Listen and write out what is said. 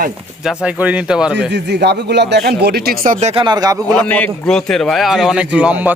যাচাই করে নিতে পারবে। জি জি, গাবিগুলা দেখেন, বডি টেক্সচার দেখেন, আর গাবিগুলা অনেক গ্রোথের ভাই, আর অনেক লম্বা।